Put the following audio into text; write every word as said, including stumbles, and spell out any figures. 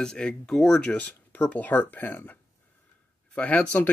Is a gorgeous Purple Heart pen. If I had something